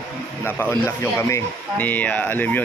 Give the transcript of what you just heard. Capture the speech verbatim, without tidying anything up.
Napa-unlock nyo kami ni uh, Alimyon.